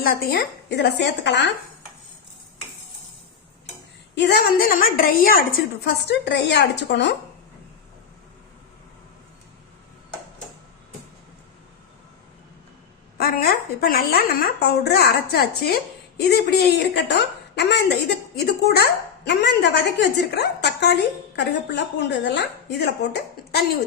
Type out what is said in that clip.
எல்லாத்தையும் இதில் சேர்த்துக்கலாம். இதை வந்து நம்ம ட்ரையாக அடிச்சுக்கிட்டு ஃபஸ்ட்டு ட்ரையாக அடிச்சுக்கணும். பாருங்க, இப்போ நல்லா நம்ம பவுட்ரு அரைச்சாச்சு. இது இப்படியே இருக்கட்டும். நம்ம இந்த இது கூட நம்ம இந்த வதக்கி வச்சிருக்கிற தக்காளி, கருவேப்பிலை, பூண்டு இதெல்லாம் இதில் போட்டு தண்ணி ஊற்றி.